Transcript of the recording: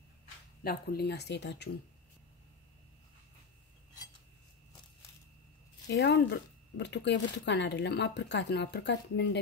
ላኩልኝ አስተያየታችሁን። ይኸውን የብርቱካን አይደለም፣ apricot ነው። Apricot ምን?